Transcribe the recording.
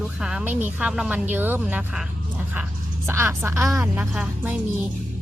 ลูกค้าไม่มีคราบน้ำมันเยิ้มนะคะนะคะ สะอาดสะอ้านนะคะ ไม่มี